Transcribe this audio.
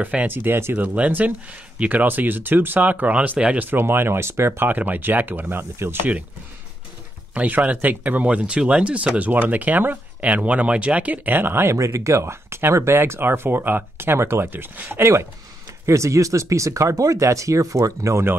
Fancy dancy little lens in. You could also use a tube sock, or honestly, I just throw mine in my spare pocket of my jacket when I'm out in the field shooting. I try not to take ever more than two lenses, so there's one on the camera and one on my jacket, and I am ready to go. Camera bags are for camera collectors. Anyway, here's a useless piece of cardboard that's here for no, no,